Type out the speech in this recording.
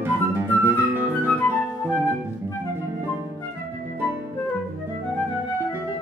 (no speech)